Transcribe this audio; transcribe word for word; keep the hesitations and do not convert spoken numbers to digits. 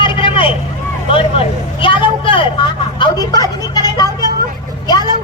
कार्यक्रम आहे. बर बर. या लवकर. हा, हा. अवधी भाजी नाही करायला जाऊ द्या हो. या लवकर.